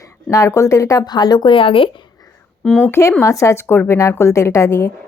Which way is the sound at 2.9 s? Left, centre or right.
Left.